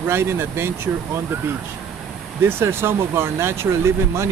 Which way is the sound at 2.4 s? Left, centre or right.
Right.